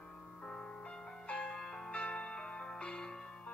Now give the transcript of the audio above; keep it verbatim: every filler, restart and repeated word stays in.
(no speech)